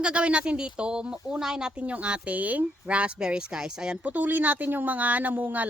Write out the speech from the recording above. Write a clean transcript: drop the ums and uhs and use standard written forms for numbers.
Gagawin natin dito, unahin natin yung ating raspberries, guys. Ayan, putulin natin yung mga namunga.